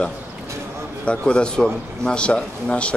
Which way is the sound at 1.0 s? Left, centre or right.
Centre.